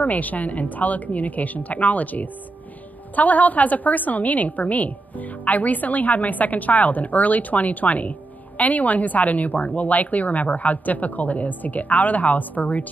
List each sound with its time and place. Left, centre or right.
0.0 s a woman's voice: left